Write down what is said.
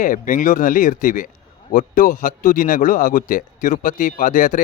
ಬೆಂಗಳೂರಿನಲ್ಲಿ ಇರ್ತೀವಿ. ಒಟ್ಟು 10 ದಿನಗಳು ಆಗುತ್ತೆ ತಿರುಪತಿ ಪಾದಯಾತ್ರೆ.